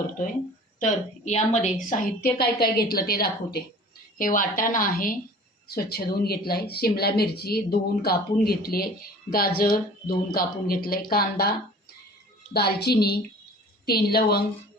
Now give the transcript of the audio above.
करतोय. तर यामध्ये साहित्य काय काय घेतलं ते दाखवते. हे वाटाणा आहे, स्वच्छ धुवून घेतला आहे. शिमला मिरची धुवून कापून घेतली आहे. गाजर धुवून कापून घेतलं आहे. कांदा, दालचिनी, 3 लवंग.